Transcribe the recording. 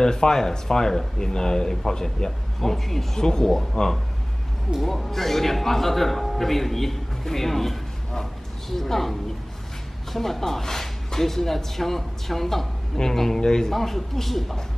Fire in 泡拳，yeah. 泡拳属火，嗯。火。这儿有点滑到这儿了，这边有泥，这边有泥啊。是挡泥，什么挡呀？就是那枪挡，那个挡，当时不是挡。